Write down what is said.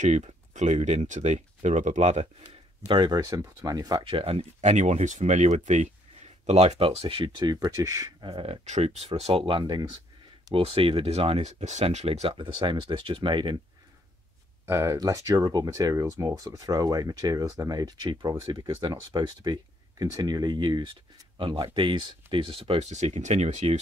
Tube glued into the rubber bladder. Very, very simple to manufacture, and anyone who's familiar with the lifebelts issued to British troops for assault landings will see the design is essentially exactly the same as this, just made in less durable materials, more sort of throwaway materials. They're made cheaper, obviously, because they're not supposed to be continually used. Unlike these, these are supposed to see continuous use.